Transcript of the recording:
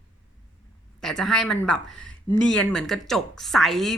แต่จะให้มันแบบเนียนเหมือนกระจกใส